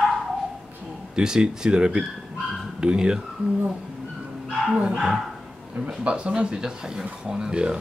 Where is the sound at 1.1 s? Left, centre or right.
Centre.